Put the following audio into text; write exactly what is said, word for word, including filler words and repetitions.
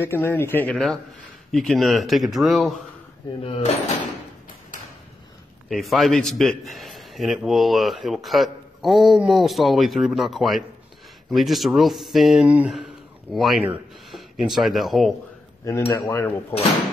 In there and you can't get it out, you can uh, take a drill and uh, a five eighths bit, and it will uh, it will cut almost all the way through, but not quite, and leave just a real thin liner inside that hole, and then that liner will pull out.